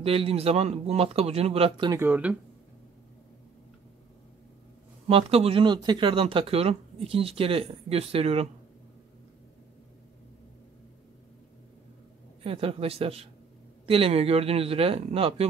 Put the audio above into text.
Deldiğim zaman bu matkap ucunu bıraktığını gördüm. Matkap ucunu tekrardan takıyorum. İkinci kere gösteriyorum. Evet arkadaşlar. Delemiyor gördüğünüz üzere. Ne yapıyor?